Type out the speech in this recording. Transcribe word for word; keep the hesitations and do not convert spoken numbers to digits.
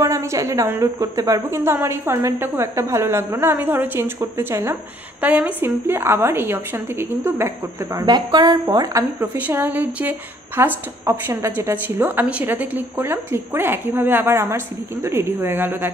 আমি চাইলে ডাউনলোড করতে পারবো, কিন্তু আমার এই ফরম্যাটটা খুব একটা ভালো লাগলো না, আমি ধরো চেঞ্জ করতে চাইলাম, তাই আমি সিম্পলি আবার এই অপশান থেকে কিন্তু ব্যাক করতে পারবো। ব্যাক করার পর আমি প্রফেশনালের যে ফার্স্ট অপশানটা যেটা ছিল আমি সেটাতে ক্লিক করলাম। ক্লিক করে একইভাবে আবার আমার সিভি কিন্তু রেডি হয়ে গেল।